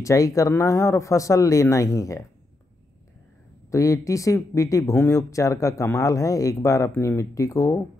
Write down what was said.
सिंचाई करना है और फसल लेना ही है। तो ये TCBT भूमि उपचार का कमाल है। एक बार अपनी मिट्टी को